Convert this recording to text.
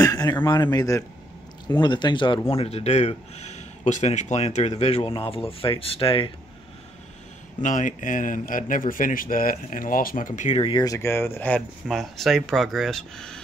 And it reminded me that one of the things I had wanted to do was finish playing through the visual novel of Fate Stay Night, and I'd never finished that and lost my computer years ago that had my save progress.